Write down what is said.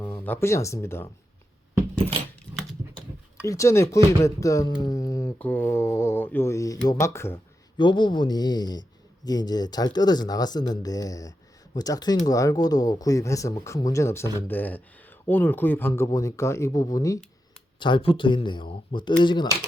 나쁘지 않습니다. 일전에 구입했던 요 마크 요 부분이 이게 이제 잘 떨어져 나갔었는데 뭐 짝퉁인 거 알고도 구입해서 뭐 큰 문제는 없었는데 오늘 구입한 거 보니까 이 부분이 잘 붙어 있네요. 뭐 떨어지거나.